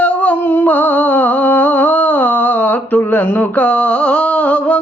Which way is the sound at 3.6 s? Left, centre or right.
Left.